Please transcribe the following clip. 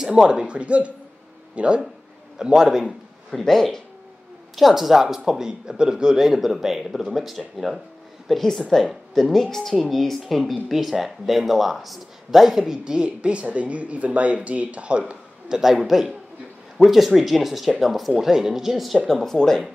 It might have been pretty good, you know. It might have been pretty bad. Chances are it was probably a bit of good and a bit of bad, a bit of a mixture, you know. But here's the thing. The next 10 years can be better than the last. They can be better than you even may have dared to hope that they would be. We've just read Genesis chapter number 14, and in Genesis chapter number 14,